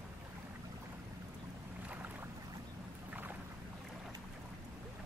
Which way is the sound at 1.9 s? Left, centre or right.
Right.